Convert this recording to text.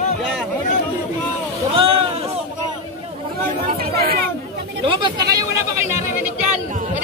Lumabas na kayo, wala ba kayo naririnig dyan?